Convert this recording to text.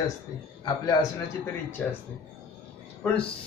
असते, आपल्या असण्याची तरी इच्छा असते, पण.